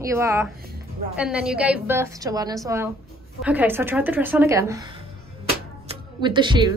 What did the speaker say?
You are. Right. And then you gave birth to one as well. Okay, so I tried the dress on again with the shoes.